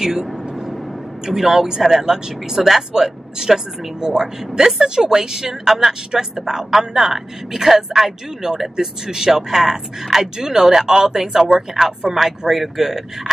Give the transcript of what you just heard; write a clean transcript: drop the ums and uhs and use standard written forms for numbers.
We don't always have that luxury. So that's what stresses me more. This situation, I'm not stressed about. I'm not, because I do know that this too shall pass. I do know that all things are working out for my greater good.